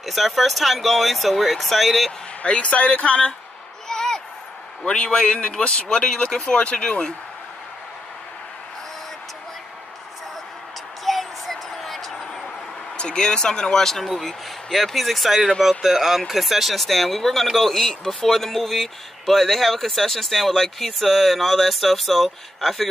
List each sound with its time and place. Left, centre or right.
0.0 s speech: centre
2.4 s speech: left
3.9 s a sound: centre
4.8 s speech: left
11.1 s a sound: centre
12.9 s speech: left; by 22.8 s centre